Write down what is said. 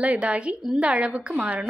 இதாகி இந்த அளவுக்கு மாறணும்.